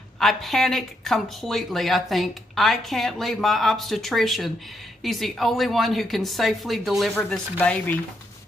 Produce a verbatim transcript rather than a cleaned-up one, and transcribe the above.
I panic completely. I think, I can't leave my obstetrician. He's the only one who can safely deliver this baby.